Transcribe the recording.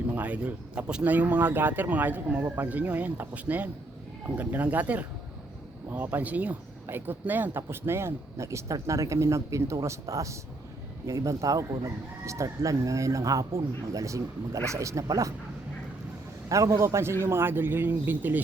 Mga idol. Tapos na yung mga gutter, mga idol, kung mapapansin nyo, ayan, tapos na yan. Ang ganda ng gutter. Mapapansin nyo, paikot na yan, tapos na yan. Nag-start na rin kami nagpintura sa taas. Yung ibang tao ko, nag-start lang ngayon lang hapon, mag alas 6 na pala. Ako mapapansin nyo, mga idol, yung ventilation.